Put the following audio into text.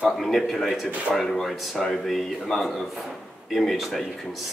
But manipulated the Polaroid so the amount of image that you can